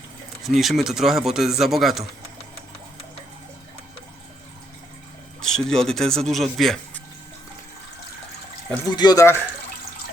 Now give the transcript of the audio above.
Zmniejszymy to trochę, bo to jest za bogato. Trzy diody to jest za dużo, dwie. Na dwóch diodach.